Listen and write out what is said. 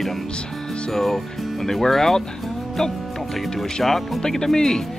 Items. So when they wear out, don't take it to a shop, don't take it to me.